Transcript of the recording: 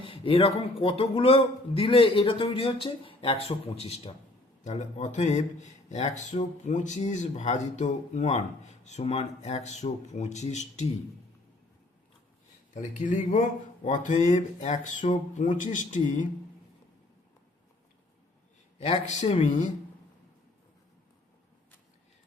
এরকম কতগুলো দিলে এটা তৈরি হচ্ছে? 125টা। তাহলে অতএব 125 ভাজিত 1 সমান 125টি। তাহলে কি লিখব? অতএব 125টি 1 সেমি।